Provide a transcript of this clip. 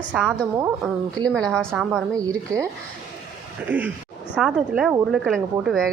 சாதமும் கிள்ளு மிளகா சாம்பாருமே இருக்குது. சாதத்தில் உருளைக்கிழங்கு போட்டு வேக.